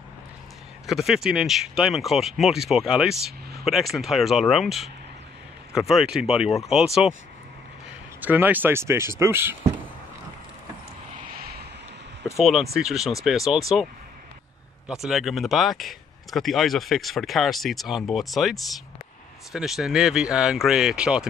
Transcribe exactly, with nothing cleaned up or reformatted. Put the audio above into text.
It's got the fifteen inch diamond cut multi-spoke alloys with excellent tyres all around. It's got very clean bodywork also. It's got a nice size spacious boot with fold-on seats for additional space also. Lots of legroom in the back. It's got the ISOFIX for the car seats on both sides. It's finished in navy and grey cloth.